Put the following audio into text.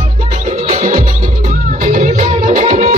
(no speech)